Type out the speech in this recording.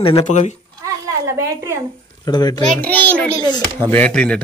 എന്നെപ്പോ കവി? അല്ല, ബാറ്ററിയാണ്. ഇവിടെ ബാറ്ററി. ആ, ബാറ്ററിന്റെ.